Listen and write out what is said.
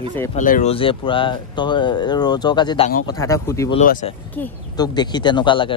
এইফালে ৰ'জে পুৰা, তই ৰ'জক আজি ডাঙৰ কথা এটা সুধিবলৈও আছে। কি? তোক দেখি তেনেকুৱা লাগে।